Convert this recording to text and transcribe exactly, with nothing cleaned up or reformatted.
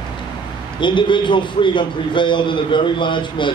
Individual freedom prevailed in a very large measure.